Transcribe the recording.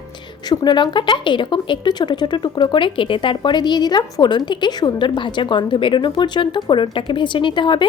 শুকনো লঙ্কাটা এরকম একটু ছোট ছোট টুকরো করে কেটে তারপরে দিয়ে দিলাম। ফোড়ন থেকে সুন্দর ভাজা গন্ধ বেরোনো পর্যন্ত ফোড়নটাকে ভেজে নিতে হবে।